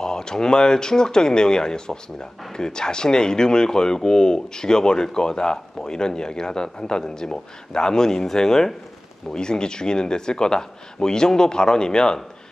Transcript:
정말 충격적인 내용이 아닐 수 없습니다. 그 자신의 이름을 걸고 죽여버릴 거다, 뭐 이런 이야기를 한다든지, 뭐 남은 인생을 뭐 이승기 죽이는 데 쓸 거다, 뭐 이 정도 발언이면.